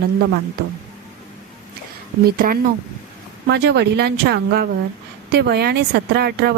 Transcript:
आनंद मानतो. मित्रांनो, माझ्या वडिलांच्या अंगावर ते वयाने 17-18.